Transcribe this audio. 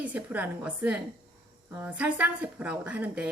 세포라는 것은 살상세포라고도 하는데.